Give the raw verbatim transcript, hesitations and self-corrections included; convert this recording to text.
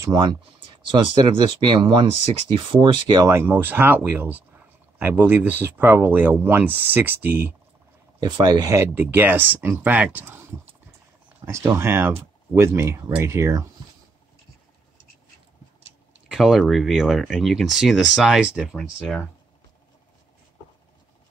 One. So instead of this being one sixty-four scale like most Hot Wheels, I believe this is probably a one sixty if I had to guess. In fact, I still have with me right here color revealer, and you can see the size difference there.